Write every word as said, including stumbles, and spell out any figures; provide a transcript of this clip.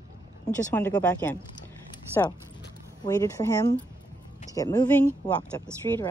And just wanted to go back in. So, waited for him to get moving, walked up the street.